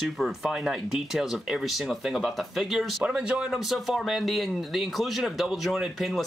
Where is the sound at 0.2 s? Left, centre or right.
Centre.